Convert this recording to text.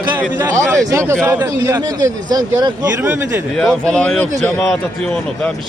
Bir dakika. Abi sen de sordun 20 dedi. Sen gerek yok. 20 mi dedi? Ya falan yok. Cemaat atıyor onu. Ben bir